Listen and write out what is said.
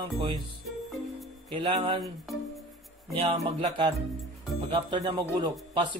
Coins, kailangan niya maglakad. Pag after niya maghulog, possible.